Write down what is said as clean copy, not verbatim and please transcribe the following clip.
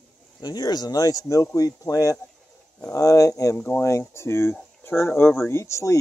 So here is a nice milkweed plant. And I am going to turn over each leaf.